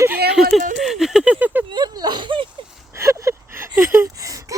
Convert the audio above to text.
เก็บว่าซั่น เงือดไหล